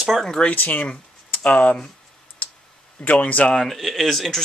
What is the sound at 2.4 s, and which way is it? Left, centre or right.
Clicking, left.